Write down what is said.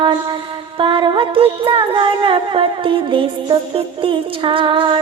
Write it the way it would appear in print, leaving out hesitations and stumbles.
पार्वतीचा गणपती दिसतो किती छान.